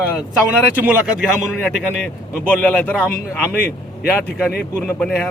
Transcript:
चावणाऱ्याची मुलाखत घ्या म्हणून या ठिकाणी बोललेला आहे. तर आम्ही या ठिकाणी पूर्णपणे ह्या.